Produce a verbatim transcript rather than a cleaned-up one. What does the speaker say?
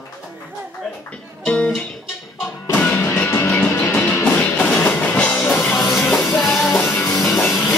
Ready?